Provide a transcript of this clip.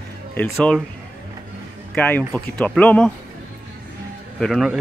El sol cae un poquito a plomo, pero no,